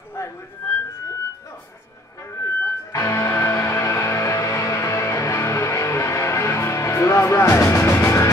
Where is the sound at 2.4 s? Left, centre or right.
Left.